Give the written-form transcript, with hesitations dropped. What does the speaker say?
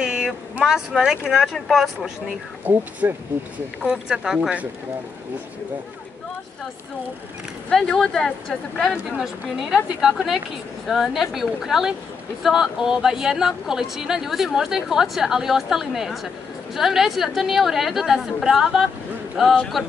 Masu na neki način poslušnih. Kupce. Kupce, tako je. Kupce, pravo, kupce, da. To što su sve ljude će se preventivno špijunirati kako neki ne bi ukrali i to jedna količina ljudi možda i hoće, ali ostali neće. Želim reći da to nije u redu da se prava